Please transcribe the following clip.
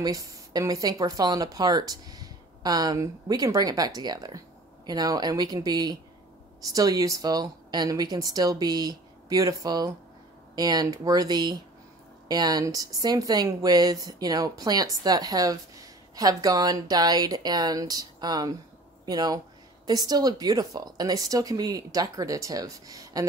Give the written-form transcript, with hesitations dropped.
And we think we're falling apart, we can bring it back together, and we can be still useful, and we can still be beautiful and worthy. And same thing with plants that have gone, died, and they still look beautiful and they still can be decorative and